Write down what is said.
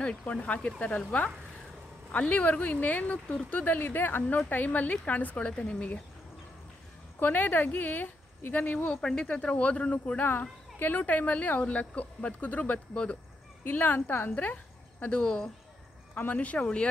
ಇಟ್ಕೊಂಡು ಹಾಕಿರ್ತಾರಲ್ವ, ಅಲ್ಲಿವರೆಗೂ ಇನ್ನೇನು ತುರ್ತುದಲ್ಲಿದೆ ಅನ್ನೋ ಟೈಮಲ್ಲಿ ಕಾಣಿಸ್ಕೊಳ್ಳುತ್ತೆ ನಿಮಗೆ. ಕೊನೆಯದಾಗಿ ಈಗ ನೀವು ಪಂಡಿತರ ಹತ್ರ ಹೋದ್ರೂ ಕೂಡ ಕೆಲವು ಟೈಮಲ್ಲಿ ಅವ್ರ ಲಕ್ಕು ಬದುಕಿದ್ರೂ ಬದುಕ್ಬೋದು, ಇಲ್ಲ ಅಂತ ಅಂದರೆ ಅದು ಆ ಮನುಷ್ಯ ಉಳಿಯೋ.